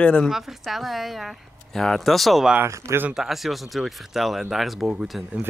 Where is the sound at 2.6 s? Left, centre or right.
Right.